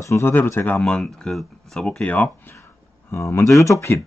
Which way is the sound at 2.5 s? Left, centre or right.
Left.